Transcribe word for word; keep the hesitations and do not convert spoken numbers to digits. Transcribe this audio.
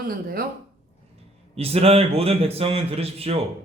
는데요. 이스라엘 모든 백성은 들으십시오.